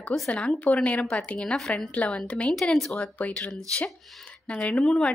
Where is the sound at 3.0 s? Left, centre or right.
Left.